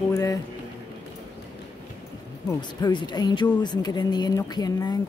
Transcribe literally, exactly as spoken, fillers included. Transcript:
All their, well, supposed angels and getting the Enochian language.